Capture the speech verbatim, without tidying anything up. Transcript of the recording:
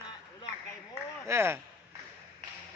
เออ